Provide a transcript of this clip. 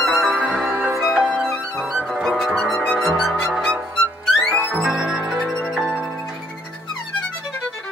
(no speech)